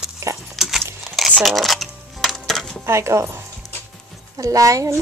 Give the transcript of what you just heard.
Okay, so I got a lion.